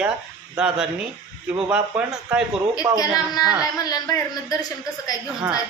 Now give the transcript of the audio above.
दादांनी की बाबा आपण काय करू, इतक्या लांब आलाय म्हणलं, बाहेरनं दर्शन कसं काय घेऊन जायचं.